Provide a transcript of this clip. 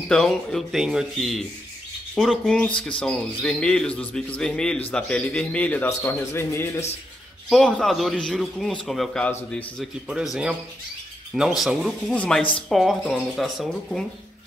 Então eu tenho aqui urucuns, que são os vermelhos, dos bicos vermelhos, da pele vermelha, das córneas vermelhas. Portadores de urucuns, como é o caso desses aqui, por exemplo. Não são urucuns, mas portam a mutação urucum.